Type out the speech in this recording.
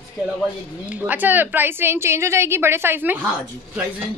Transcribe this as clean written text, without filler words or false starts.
इसके अलावा ये ग्रीन। अच्छा, price range change हो जाएगी बड़े साइज में? हाँ जी, प्राइस रेंज।